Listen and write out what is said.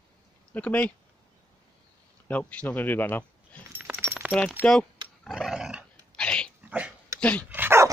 Look at me. Nope, she's not going to do that now. Go on, go. Ready. Steady.